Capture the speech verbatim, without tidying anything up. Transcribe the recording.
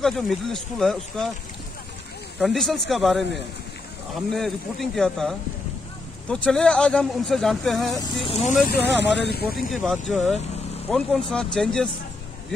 का जो middle school है उसका कंडीशंस के बारे में हमने रिपोर्टिंग किया था। तो चलिए आज हम उनसे जानते हैं कि उन्होंने जो है हमारे रिपोर्टिंग के बाद जो है कौन कौन सा चेंजेस।